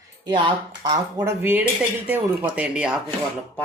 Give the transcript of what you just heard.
ఈ ఆకు కూడా వేడి తగిలితే ఉడికిపోతాయండి ఈ ఆకుకూరలు.